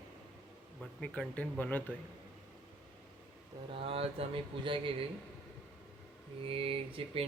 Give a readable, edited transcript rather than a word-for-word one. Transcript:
But me content बनवतो आहे. तर आज आम्ही पूजा केली. हे जे.